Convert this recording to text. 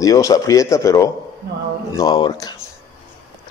Dios aprieta, pero no ahorca.